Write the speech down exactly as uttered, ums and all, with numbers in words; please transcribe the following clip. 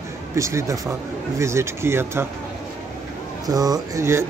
पिछली दफ़ा विज़िट किया था। तो ये।